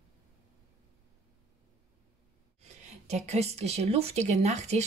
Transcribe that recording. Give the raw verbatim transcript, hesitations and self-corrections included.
Der köstliche, luftige Nachtisch.